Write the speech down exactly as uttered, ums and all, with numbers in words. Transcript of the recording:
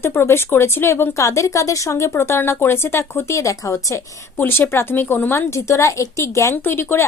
প্রবেশ করেছিল এবং কাদের কাদের সঙ্গে প্রতারণা করেছে তা খতিয়ে দেখা হচ্ছে। পুলিশের প্রাথমিক অনুমান, ধৃতরা একটি গ্যাং তৈরি করে।